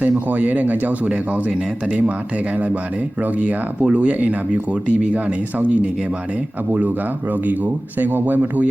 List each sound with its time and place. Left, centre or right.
0.0 s speech: right